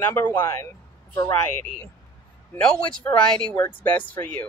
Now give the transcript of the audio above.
Number one, variety. Know which variety works best for you.